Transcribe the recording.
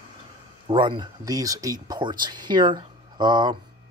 Run these 8 ports here.